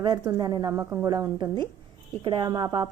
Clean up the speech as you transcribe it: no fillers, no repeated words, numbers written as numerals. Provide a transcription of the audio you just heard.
నెరవేరుతుంది అనే నమ్మకం కూడా ఉంటుంది. ఇక్కడ మా పాప.